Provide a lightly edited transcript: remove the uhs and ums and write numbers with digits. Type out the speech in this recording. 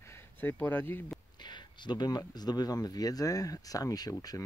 Sobie poradzić. Zdobywamy wiedzę, sami się uczymy.